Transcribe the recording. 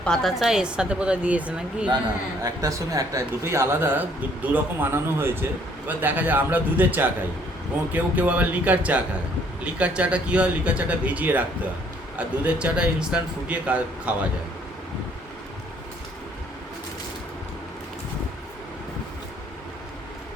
পাতা চা এর সাথে বোধহয় দিয়েছে নাকি? না না, একটার সঙ্গে একটা, দুটোই আলাদা, দু রকম আনানো হয়েছে। এবার দেখা যায় আমরা দুধের চা খাই, ও কেউ কেউ আবার লিকার চা খায়। লিকার চাটা কী হয়, লিকার চাটা ভিজিয়ে রাখতে হয়, আর দুধের চাটা ইনস্ট্যান্ট ফুটিয়ে খাওয়া যায়।